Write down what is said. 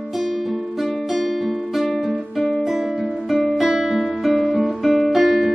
(no speech)